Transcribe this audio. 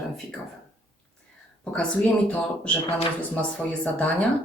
Figowym. Pokazuje mi to, że Pan Jezus ma swoje zadania.